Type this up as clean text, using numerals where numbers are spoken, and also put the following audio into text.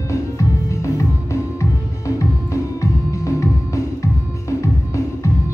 (no speech)